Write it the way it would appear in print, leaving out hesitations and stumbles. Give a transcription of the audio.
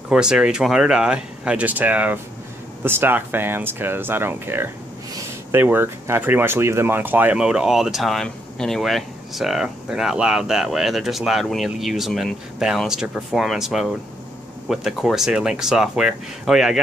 Corsair H100i. I just have the stock fans because I don't care. They work. I pretty much leave them on quiet mode all the time anyway, so they're not loud that way. They're just loud when you use them in balanced or performance mode with the Corsair Link software. Oh yeah, I got